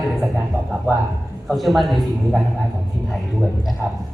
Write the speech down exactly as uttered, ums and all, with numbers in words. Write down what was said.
เป็นสัญญาณตอบรับว่าเขาเชื่อมั่นในฝีมือการทำงานของทีมไทยด้วยนะครับ